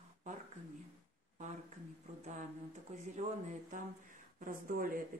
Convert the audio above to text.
Парками, парками, прудами. Он такой зеленый, там раздолье.